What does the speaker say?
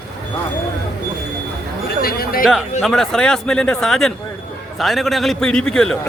ഇതാ നമ്മുടെ ശ്രേയാസ് മില്ലിന്റെ സാജനെ കൊണ്ട് ഞങ്ങൾ ഇപ്പോൾ ഇടിപ്പിക്കുമല്ലോ.